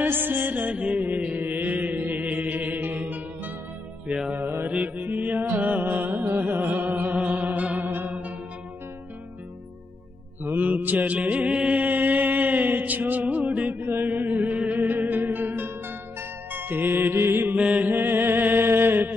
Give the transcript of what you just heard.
से रहे प्यार किया। हम चले छोड़ कर तेरी महफिल।